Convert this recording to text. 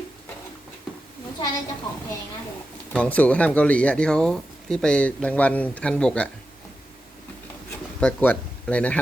รสชาติน่าจะของแพงนะดู ของสู่วัฒนธรรมเกาหลีอ่ะที่เขาที่ไปรางวัลฮันบกอ่ะ ประกวดอะไรนะ